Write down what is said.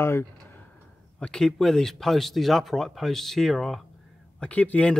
I keep where these posts, these upright posts here are, I keep the end